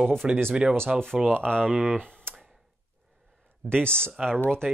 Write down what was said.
Hopefully this video was helpful. This